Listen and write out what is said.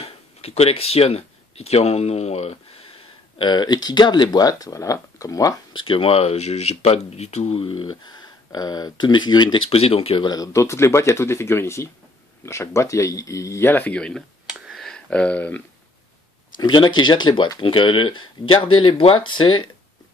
Qui collectionnent et qui en ont et qui gardent les boîtes, voilà, comme moi, parce que moi, j'ai pas du tout toutes mes figurines exposées, donc voilà, dans toutes les boîtes, il y a toutes les figurines ici. Dans chaque boîte, il y a la figurine. Il y en a qui jettent les boîtes. Donc garder les boîtes, c'est